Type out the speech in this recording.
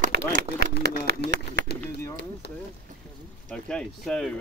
Right. Nick, you can do the honours there. Okay, so.